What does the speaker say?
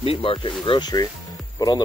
Meat market and grocery, but on the